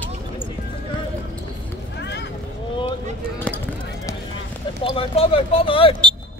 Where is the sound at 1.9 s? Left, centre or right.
Left.